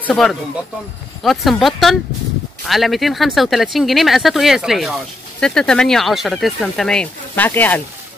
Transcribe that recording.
برضه مبطن. غطس مبطن على 235 جنيه. مقاساته إيه يا اسلام؟ 6 8 10. تسلم. تمام. معاك إيه يا علي؟